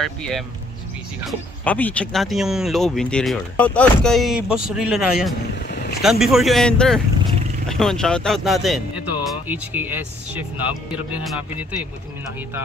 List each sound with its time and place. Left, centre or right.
0.0 s speech: centre
5.7 s vehicle: left
6.0 s speech: centre